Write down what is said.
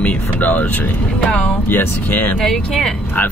Meat from Dollar Tree. No. Yes, you can. No, you can't. I've